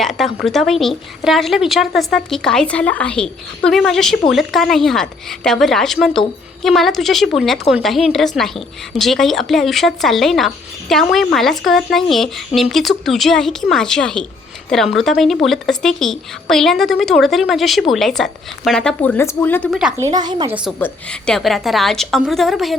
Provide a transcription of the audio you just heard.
आता अमृतावहिनी राजला विचारत असतात की काय झालं आहे, तुम्ही माझ्याशी बोलत का नाही आहात? त्यावर राज म्हणतो की मला तुझ्याशी बोलण्यात कोणताही इंटरेस्ट नाही. जे काही आपल्या आयुष्यात चाललंय ना, त्यामुळे मलाच कळत नाही आहे नेमकी चूक तुझी आहे की माझी आहे. तर अमृताबाईंनी बोलत असते की पहिल्यांदा तुम्ही थोडं तरी माझ्याशी बोलायचात, पण आता पूर्णच बोलणं तुम्ही टाकलेलं आहे माझ्यासोबत. त्यावर आता राज अमृतावर भयंकर.